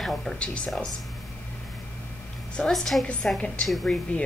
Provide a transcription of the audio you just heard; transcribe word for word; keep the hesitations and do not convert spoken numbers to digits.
Helper T cells. So let's take a second to review.